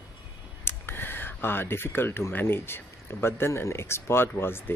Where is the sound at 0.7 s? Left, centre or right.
Left.